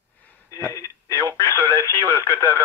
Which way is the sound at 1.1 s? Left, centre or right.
Left.